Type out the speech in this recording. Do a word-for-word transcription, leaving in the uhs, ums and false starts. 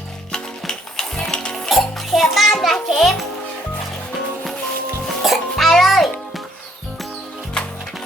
เชฟบ้านนะเชฟ ไปเลย